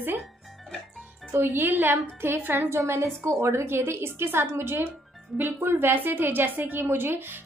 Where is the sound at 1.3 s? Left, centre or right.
Right.